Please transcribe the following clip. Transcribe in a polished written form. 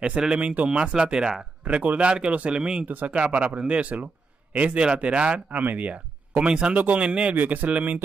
Es el elemento más lateral. Recordar que los elementos acá, para aprendérselo, es de lateral a medial. Comenzando con el nervio, que es el elemento